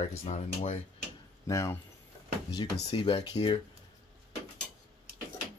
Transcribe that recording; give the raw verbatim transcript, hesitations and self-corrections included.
It's not in the way. Now, as you can see back here,